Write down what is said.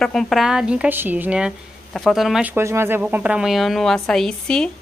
Pra comprar ali em Caxias, né? Tá faltando mais coisas, mas eu vou comprar amanhã no Assaí.